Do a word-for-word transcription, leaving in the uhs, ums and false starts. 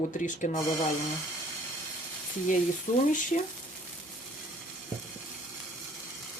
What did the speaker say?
Трішки наливаємо цієї суміші.